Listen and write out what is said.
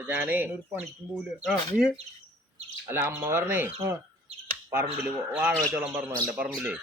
ഞാനേ ഒരു പണിക്കും പോവില്ല. ആ നീ അല്ല, അമ്മ പറഞ്ഞേ പറമ്പില് വാഴ വെച്ചോളാൻ പറഞ്ഞു. എന്റെ പറമ്പില്.